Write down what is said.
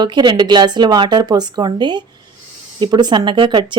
2 గ్లాసుల వాటర్ పోసుకోండి. ఇప్పుడు సన్నగా కట్